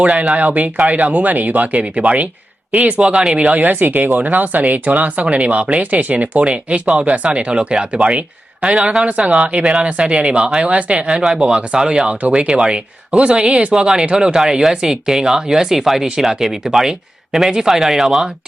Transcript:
ကိုယ်တိုင်လာရောက်ပြီး character movement တွေယူသွားခဲ့ပြီဖြစ်ပါတယ်။ EA Sports ကနေပြီးတော့ UFC game ကို2014ဇွန်လ18ရက်နေ့မှာ PlayStation 4နဲ့ Xbox အတွက်စတင်ထုတ်လုပ်ခဲ့တာဖြစ်ပါတယ်။အဲဒီနောက်2025ဧပြီလ21ရက်နေ့မှာ iOS နဲ့ Android ပေါ်မှာကစားလို့ရအောင်ထုတ်ပေးခဲ့ပါတယ်။အခုဆိုရင် EA Sports ကနေထုတ်လုပ်ထားတဲ့ UFC game က UFC 5 ရှိလာခဲ့ပြီဖြစ်ပါတယ်။နာမည်ကြီး fighter တွေတောင်မှ